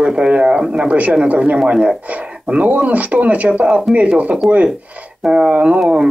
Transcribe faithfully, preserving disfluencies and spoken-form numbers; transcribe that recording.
Это я обращаю на это внимание. Но он что, значит, отметил такой, э, ну,